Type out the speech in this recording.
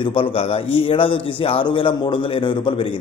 రూపాయలు కాగా ఈ ఏడాది వచ్చేసి 6,380 రూపాయలు పెరిగింది.